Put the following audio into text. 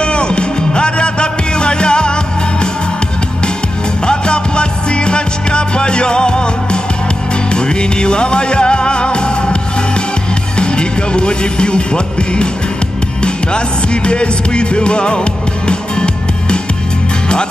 А рядом милая, а там пластиночка поет, виниловая. Никого не бил под дых, на себе испытывал.